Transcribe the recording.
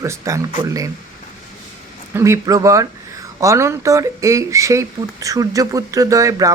প্রস্থান করলেন। বিপ্রবর, অনন্তর এই সেই সূর্যপুত্রদ্বয়।